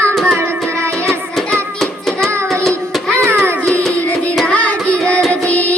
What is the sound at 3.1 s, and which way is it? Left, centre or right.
Music, right.